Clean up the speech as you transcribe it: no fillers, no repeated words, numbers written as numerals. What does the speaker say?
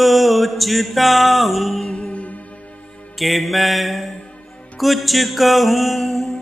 सोचता हूँ कि मैं कुछ कहूँ।